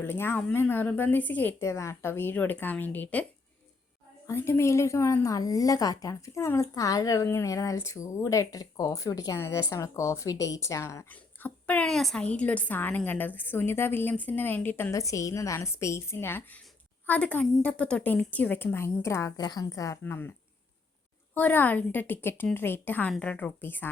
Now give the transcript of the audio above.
ഞാൻ അമ്മയെ നിർബന്ധിച്ച് കയറ്റിയതാണ് കേട്ടോ വീഡിയോ എടുക്കാൻ വേണ്ടിയിട്ട്. അതിന്റെ മേലേക്ക് വേണം നല്ല കാറ്റാണ്. പിന്നെ നമ്മൾ താഴെ ഇറങ്ങി നേരെ നല്ല ചൂടായിട്ടൊരു കോഫി കുടിക്കാമെന്ന് വിചാരിച്ച് നമ്മൾ കോഫി ഡേറ്റിലാണ് വന്നത്. അപ്പോഴാണ് ഞാൻ സൈഡിലൊരു സാധനം കണ്ടത്. സുനിത വില്യംസിന് വേണ്ടിയിട്ട് എന്തോ ചെയ്യുന്നതാണ്, സ്പേസിന്റെ ആണ്. അത് കണ്ടപ്പോൾ തൊട്ട് എനിക്ക് ഇവയ്ക്ക് ഭയങ്കര ആഗ്രഹം കാരണം. ഒരാളുടെ ടിക്കറ്റിന്റെ റേറ്റ് 100 റുപ്പീസാണ്.